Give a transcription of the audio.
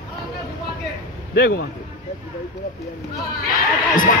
दे घुमा के।